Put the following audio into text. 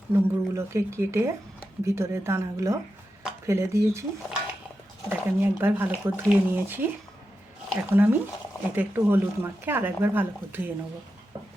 ডুম্বুরগুলোকে কেটে ভিতরের দানাগুলো ফেলে দিয়েছি। এটাকে আমি একবার ভালো করে ধুয়ে নিয়েছি। এখন আমি এটা একটু হলুদ মাখিয়ে আর একবার ভালো করে ধুয়ে নেব।